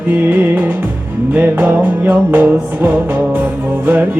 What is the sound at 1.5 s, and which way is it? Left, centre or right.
Music, right.